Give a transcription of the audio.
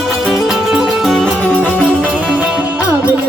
आवेल।